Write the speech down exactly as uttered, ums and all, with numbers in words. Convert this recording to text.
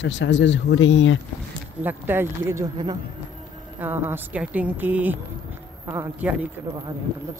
Exercises हो रही हैं। लगता है ये जो है ना स्केटिंग की तैयारी करवा रहे हैं, मतलब।